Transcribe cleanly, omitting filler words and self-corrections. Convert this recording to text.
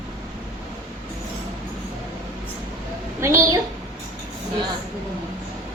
બની ગયું. હા.